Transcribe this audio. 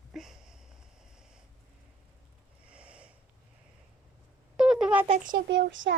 Tu dwa tak sobie usiadły.